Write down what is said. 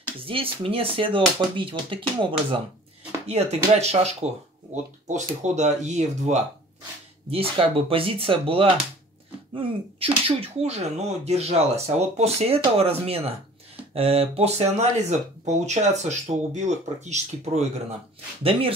Здесь мне следовало побить вот таким образом и отыграть шашку вот после хода ef2. Здесь как бы позиция была, ну, чуть-чуть хуже, но держалась. А вот после этого размена, после анализа, получается, что у белых практически проиграно. Дамир.